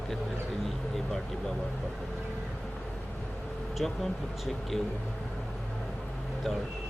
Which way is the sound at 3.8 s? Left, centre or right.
Centre.